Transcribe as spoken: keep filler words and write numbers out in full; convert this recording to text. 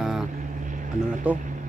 Ano na to?